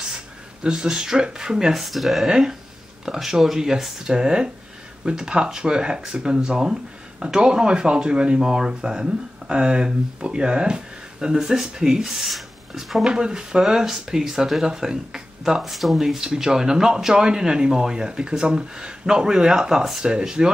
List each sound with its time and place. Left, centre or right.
0.7 s speech: centre
2.2 s speech: centre
13.0 s speech: centre
19.8 s speech: centre
20.1 s speech: centre